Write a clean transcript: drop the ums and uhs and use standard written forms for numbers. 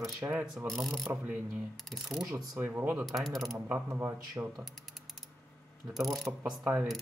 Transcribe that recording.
Вращается в одном направлении и служит своего рода таймером обратного отсчета. Для того, чтобы поставить